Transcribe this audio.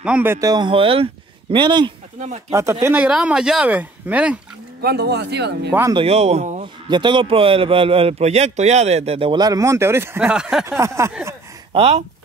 No, hombre, este don Joel. Miren, hasta tiene grama llave. Miren. ¿Cuándo vos así, don? ¿Cuándo yo? No. Ya tengo el proyecto ya de volar el monte ahorita. ¿Ah?